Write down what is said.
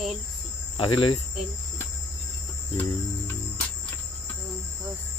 Elsie. Así le dice. Elsie. Entonces,